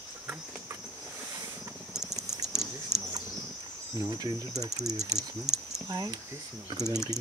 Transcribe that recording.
Is this normal? No, change it back to AFX, no? Why? Is this normal? Because I'm taking.